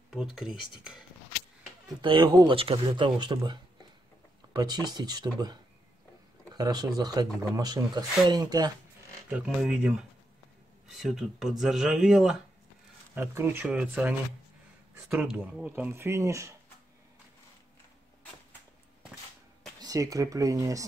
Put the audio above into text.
Под крестик. Это иголочка для того, чтобы почистить, чтобы хорошо заходила. Машинка старенькая, как мы видим, все тут подзаржавело. Откручиваются они с трудом. Вот он финиш. Все крепления.